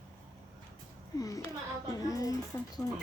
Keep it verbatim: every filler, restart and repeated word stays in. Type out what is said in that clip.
อืม ซัมซุง.